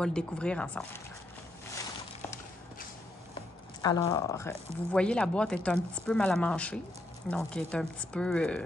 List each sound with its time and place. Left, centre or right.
0.0 s speech: centre
3.8 s speech: centre